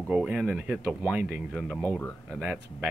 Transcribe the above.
Go in and hit the windings in the motor, and that's bad.